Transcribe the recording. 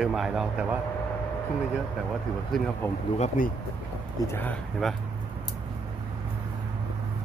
จอหมายเราแต่ว่า ขึ้นไม่เยอะแต่ว่าถือว่าขึ้นครับผมดูครับนี่ นี่จ้าเห็นปะ